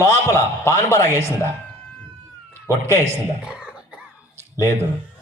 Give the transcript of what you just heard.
లోపల పాన్ పరాగ్ వేసిందా? గుట్కా వేసిందా? లేదు.